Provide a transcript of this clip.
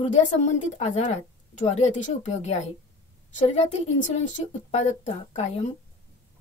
हृदयासंबंधित आजारात ज्वारी अतिशय उपयोगी आहे. शरीरातील इन्सुलिनची उत्पादकता कायम.